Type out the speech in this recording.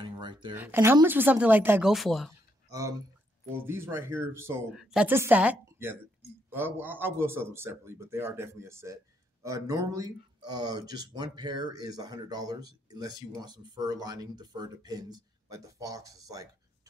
Right there. And how much would something like that go for? Well, these right here, so that's a set. Yeah, well, I will sell them separately, but they are definitely a set. Normally, just one pair is $100, unless you want some fur lining. The fur depends. Like the fox is like